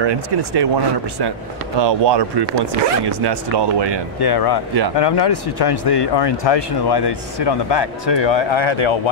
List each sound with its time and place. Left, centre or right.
0.0 s speech: right
1.8 s speech: right
4.2 s speech: left